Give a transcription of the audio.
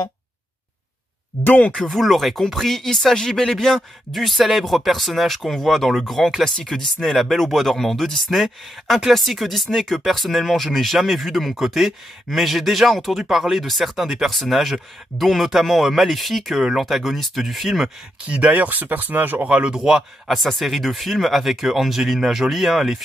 Donc, vous l'aurez compris, il s'agit bel et bien du célèbre personnage qu'on voit dans le grand classique Disney, La Belle au Bois dormant de Disney. Un classique Disney que personnellement je n'ai jamais vu de mon côté, mais j'ai déjà entendu parler de certains des personnages, dont notamment Maléfique, l'antagoniste du film, qui d'ailleurs ce personnage aura le droit à sa série de films avec Angelina Jolie, hein, les